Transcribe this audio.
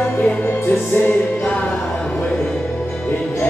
Get to say my way.